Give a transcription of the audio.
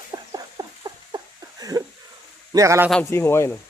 เนี่ยกำลังทำสีหัวอยู่นะ